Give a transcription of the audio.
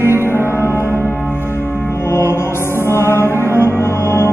Błogosławiona.